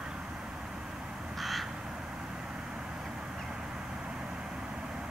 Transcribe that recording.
(no speech)